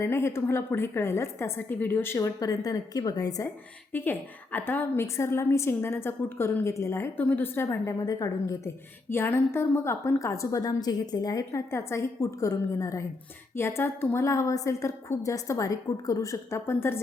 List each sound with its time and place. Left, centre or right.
0.0 s a woman's voice: left
2.1 s a woman's voice: left
3.9 s a woman's voice: left
7.2 s a woman's voice: left
7.9 s a woman's voice: left
9.0 s a woman's voice: left
11.7 s a woman's voice: left